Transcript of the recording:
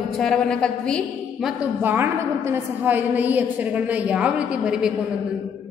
ಉಚ್ಚಾರವನ್ನು ಕಲ್ತ್ವಿ ಮತ್ತು ಬಾಣದ ಗುರುತಿನ ಸಹಾಯದಿಂದ ಈ ಅಕ್ಷರಗಳನ್ನ ಯಾವ ರೀತಿ ಬರಿಬೇಕು ಅನ್ನೋದನ್ನು.